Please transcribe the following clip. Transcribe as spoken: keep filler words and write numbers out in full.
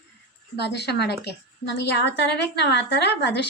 ಬಾದುಷ ಮಾಡೋಕ್ಕೆ. ನಮಗೆ ಯಾವ ಥರ ಬೇಕು ನಾವು ಆ ಥರ ಬಾದುಷ.